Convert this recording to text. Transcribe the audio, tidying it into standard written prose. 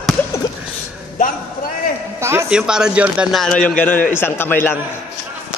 Dunk, pre! Yung parang Jordan na ano, yung gano'n, yung isang kamay lang.